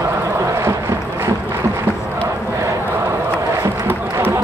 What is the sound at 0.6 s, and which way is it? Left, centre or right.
Boat, right.